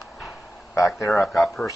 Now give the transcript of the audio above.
Back there I've got